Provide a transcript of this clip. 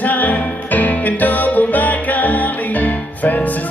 Time in Doubleback Alley, fences.